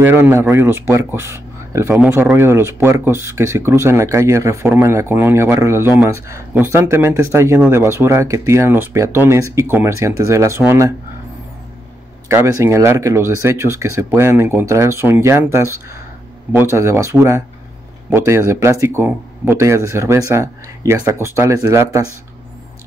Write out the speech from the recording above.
En Arroyo Los Puercos. El famoso Arroyo de los Puercos que se cruza en la calle Reforma en la colonia Barrio Las Lomas, constantemente está lleno de basura que tiran los peatones y comerciantes de la zona. Cabe señalar que los desechos que se pueden encontrar son llantas, bolsas de basura, botellas de plástico, botellas de cerveza y hasta costales de latas.